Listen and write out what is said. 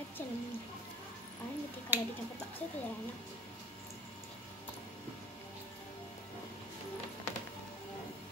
Cinnamon. Gitu kalau dicampur bakso itu ya enak.